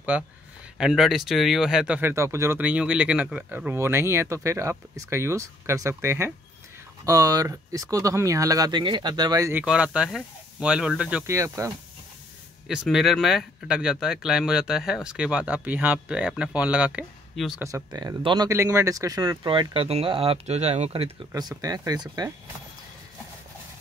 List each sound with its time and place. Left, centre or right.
0.1 s speech: centre
12.6 s speech: centre
17.6 s speech: centre
21.3 s speech: centre